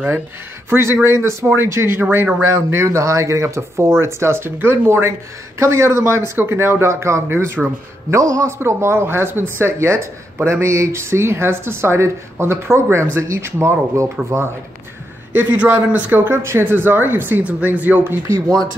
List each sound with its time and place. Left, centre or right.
0.7 s speech: right
2.5 s speech: right
8.1 s speech: right
15.3 s speech: right